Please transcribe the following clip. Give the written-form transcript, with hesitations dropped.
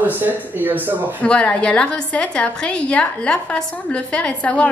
Recette et il y a le savoir-faire. Voilà, il y a la recette et après il y a la façon de le faire et de savoir.